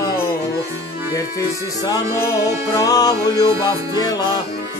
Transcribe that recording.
Jer ti si samo pravu ljubav htjela.